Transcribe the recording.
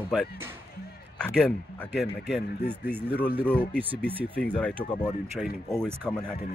But again, these little itsy bitsy things that I talk about in training always come and happen.